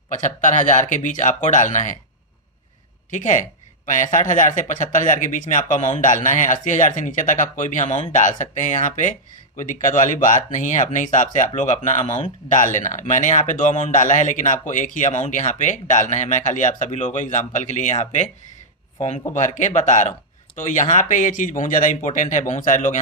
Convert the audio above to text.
75,000 के बीच आपको डालना है, ठीक है। 65,000 से 75,000 के बीच में आपको अमाउंट डालना है। 80,000 से नीचे तक आप कोई भी अमाउंट डाल सकते हैं, यहाँ पे कोई दिक्कत वाली बात नहीं है। अपने हिसाब से आप लोग अपना अमाउंट डाल लेना। मैंने यहाँ पे दो अमाउंट डाला है, लेकिन आपको एक ही अमाउंट यहाँ पे डालना है। मैं खाली आप सभी लोगों को एग्जाम्पल के लिए यहाँ पे फॉर्म को भर के बता रहा हूँ। तो यहाँ पे ये चीज़ बहुत ज़्यादा इंपॉर्टेंट है। बहुत सारे लोग।